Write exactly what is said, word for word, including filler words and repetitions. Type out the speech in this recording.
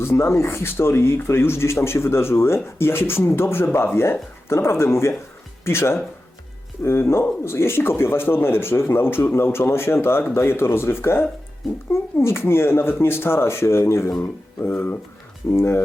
Znanych historii, które już gdzieś tam się wydarzyły i ja się przy nim dobrze bawię, to naprawdę mówię, piszę, no, jeśli kopiować, to od najlepszych, nauczy, nauczono się, tak, daje to rozrywkę, nikt nie, nawet nie stara się, nie wiem, yy,